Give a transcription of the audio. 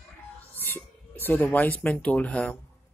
So the wise man told her.